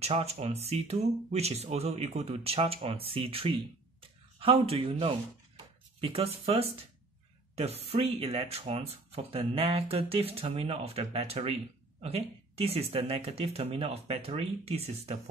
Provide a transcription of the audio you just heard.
Charge on C2, which is also equal to charge on C3. How do you know? Because first, the free electrons from the negative terminal of the battery, okay, this is the negative terminal of battery, this is the